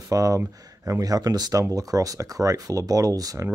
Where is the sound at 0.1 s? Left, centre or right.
Right.